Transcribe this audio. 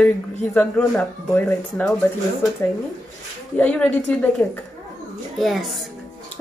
He's a grown-up boy right now, but he was so tiny. Yeah, are you ready to eat the cake? Yes.